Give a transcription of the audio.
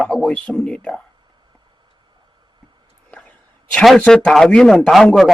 하고 있습니다. 찰스 다윈은 다음과